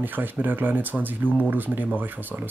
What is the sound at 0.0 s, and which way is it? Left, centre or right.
Speech, right.